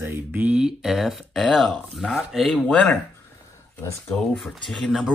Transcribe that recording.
A BFL, not a winner. Let's go for ticket number